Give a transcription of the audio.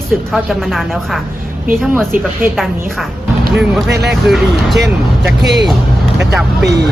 สืบทอดกันมานานแล้วค่ะ มีทั้งหมด 4 ประเภทดังนี้ค่ะ หนึ่งประเภทแรกคือดีดเช่นจะเข้กระจับปี